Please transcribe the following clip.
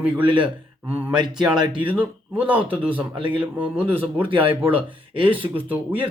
ഭൂമിക്കുള്ളിൽ മരിച്ചയാളായിട്ടിരുന്നു. മൂന്നാമത്തെ ദിവസം അല്ലെങ്കിൽ 3 ദിവസം പൂർത്തിയായപ്പോൾ യേശു ക്രിസ്തു.